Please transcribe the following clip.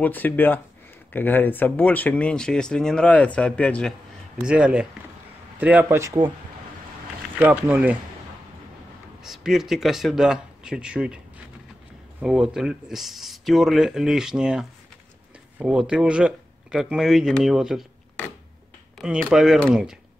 Под себя, как говорится, больше, меньше, если не нравится, опять же, взяли тряпочку, капнули спиртика сюда чуть-чуть, вот, стерли лишнее, вот, и уже, как мы видим, его тут не повернуть.